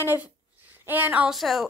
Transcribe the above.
And also,